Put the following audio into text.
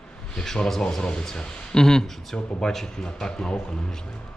Якщо розвал зробиться. Тому що цього побачити так на око неможливо.